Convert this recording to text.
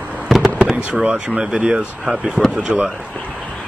Thanks for watching my videos. Happy 4th of July.